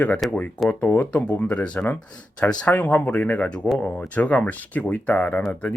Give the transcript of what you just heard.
되고 있고 또 어떤 부분들에서는 잘 사용함으로 인해 가지고 저감을 시키고 있다라는 어떤.